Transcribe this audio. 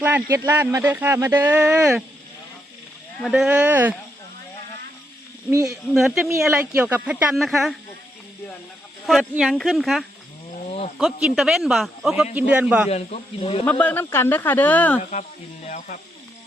ล้าน7 ล้านมาเด้อค่ะ มาเด้อ มาเด้อ มีเหมือนจะมีอะไรเกี่ยวกับพระจันทร์นะคะ เกิดอิหยังขึ้นคะ กบกินตะเว้นบ่โอ้กบกินเดือนบ่ เดือนกบกินเดือน มาเบิ่งน้ำกันเด้อค่ะเด้อ ครับกินแล้วครับ